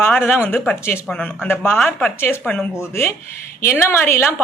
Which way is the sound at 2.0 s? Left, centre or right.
Left.